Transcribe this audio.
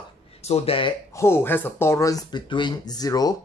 So that hole has a tolerance between 0.